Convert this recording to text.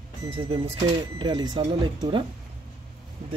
Entonces vemos que realiza la lectura.